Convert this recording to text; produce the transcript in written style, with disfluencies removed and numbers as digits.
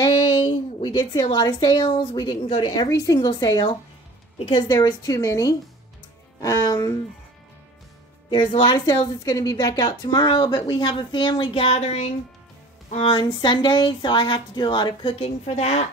We did see a lot of sales. We didn't go to every single sale because there was too many. There's a lot of sales that's going to be back out tomorrow, but we have a family gathering on Sunday, so I have to do a lot of cooking for that.